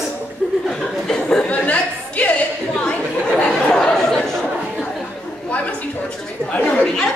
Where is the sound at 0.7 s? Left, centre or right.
Centre.